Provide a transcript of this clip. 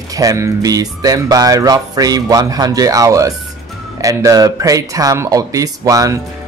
Can be standby roughly 100 hours, and the playtime of this one